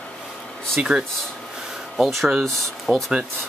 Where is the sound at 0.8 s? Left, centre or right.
Right.